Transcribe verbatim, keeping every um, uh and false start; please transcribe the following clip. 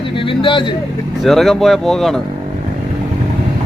ചെറുകൻ പോയ പോകാണ്.